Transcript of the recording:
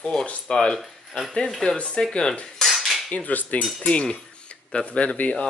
Old style. And then there is second interesting thing, that when we are